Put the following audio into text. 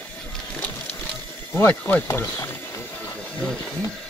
Хватит, хватит уже.